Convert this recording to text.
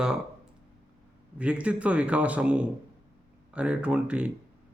వ్యక్తిత్వ వికాసము అనేటువంటి.